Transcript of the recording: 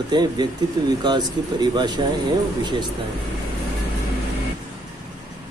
हैं व्यक्तित्व विकास की परिभाषाएं एवं विशेषताएं।